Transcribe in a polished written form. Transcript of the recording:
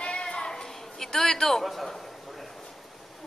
Иду, иду.